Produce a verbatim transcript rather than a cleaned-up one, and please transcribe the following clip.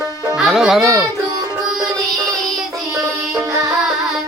ভালো, ভালো। ধুপগুড়ি।